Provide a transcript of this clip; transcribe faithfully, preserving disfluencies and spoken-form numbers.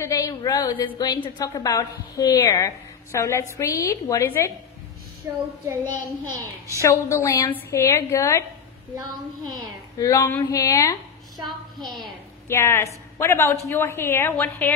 Today Rose is going to talk about hair. So let's read. What is it? Shoulder length hair. Shoulder length hair, good. Long hair. Long hair. Short hair. Yes. What about your hair? What hair?